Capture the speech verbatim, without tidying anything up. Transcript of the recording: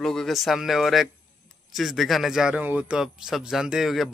लोगों के सामने और एक चीज़ दिखाने जा रहा हूँ, वो तो आप सब जानते ही होंगे।